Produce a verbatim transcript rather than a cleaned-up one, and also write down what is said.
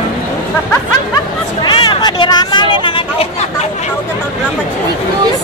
Ah, apa diramalin sama dia? Tahunnya tahun tahunnya tahun berapa, Ci? Tikus.